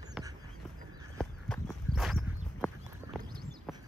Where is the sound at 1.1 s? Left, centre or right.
Centre.